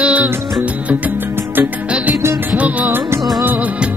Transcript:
اللي درتها.